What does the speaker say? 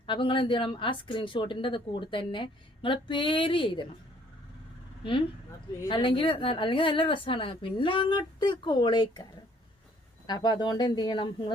അപ്പോൾ നിങ്ങൾ എന്ത് ചെയ്യണം? ആ സ്ക്രീൻഷോട്ടിന്റെ കൂടെ തന്നെ നിങ്ങളെ പേര് എഴുതണം. അല്ലെങ്കിൽ നല്ല രസമാണ്. പിന്നെ അങ്ങോട്ട് കോളേക്കാരം. അപ്പോൾ അതുകൊണ്ട് എന്ത് ചെയ്യണം? നിങ്ങൾ